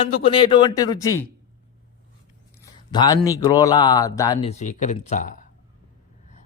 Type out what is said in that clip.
అందుకునేటువంటి రుచి. దాన్ని గ్రోలా, దాన్ని స్వీకరించా.